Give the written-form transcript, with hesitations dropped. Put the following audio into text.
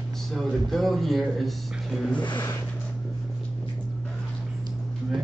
So the goal here is to